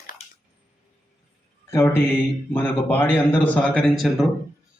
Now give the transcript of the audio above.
కాబట్టి మనకు బాడీ అందరూ సహకరించారు.